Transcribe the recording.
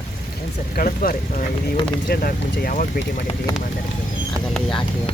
ಏನು ಸರ್, ಕಳೆದ ಬಾರಿ ಇದು ಈ ಒಂದು ಇನ್ಸಿಡೆಂಟ್ ಆಗಕ್ಕೆ ಮುಂಚೆ ಯಾವಾಗ ಭೇಟಿ ಮಾಡಿದ್ರಿ, ಏನು ಮಾತಾಡಿದ್ರಿ? ಅದರಲ್ಲಿ ಯಾಕೆ?